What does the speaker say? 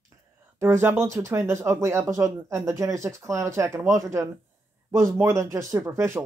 The resemblance between this ugly episode and the January 6th Klan attack in Washington was more than just superficial.